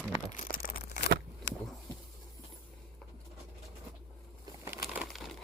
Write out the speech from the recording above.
Ano ba?